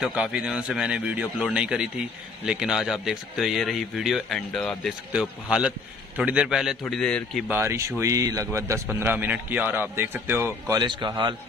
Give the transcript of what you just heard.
तो काफ़ी दिनों से मैंने वीडियो अपलोड नहीं करी थी, लेकिन आज आप देख सकते हो ये रही वीडियो। एंड आप देख सकते हो हालत, थोड़ी देर पहले थोड़ी देर की बारिश हुई लगभग 10-15 मिनट की, और आप देख सकते हो कॉलेज का हाल।